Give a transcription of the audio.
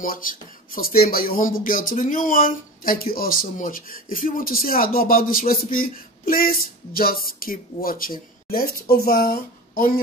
Much for staying by your humble girl. To the new one, thank you all so much. If you want to see how I go about this recipe, please just keep watching. Leftover onion.